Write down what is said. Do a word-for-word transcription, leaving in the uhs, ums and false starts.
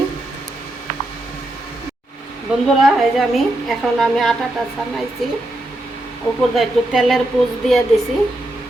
বন্ধুরা, এই যে আমি এখন আমি আটাটা ছানাইছি, উপর দিয়ে একটু তেলের পুষ দিয়ে দিছি।